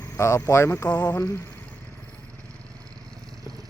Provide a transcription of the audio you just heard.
เอาปล่อยมันก่อน